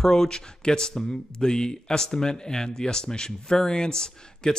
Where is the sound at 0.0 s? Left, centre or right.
Centre.